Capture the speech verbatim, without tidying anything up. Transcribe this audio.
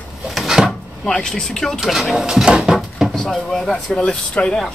Not actually secured to anything. So uh, that's going to lift straight out.